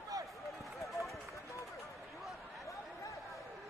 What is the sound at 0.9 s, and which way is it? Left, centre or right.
Run, centre.